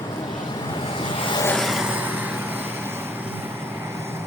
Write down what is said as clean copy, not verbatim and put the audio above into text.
(no speech)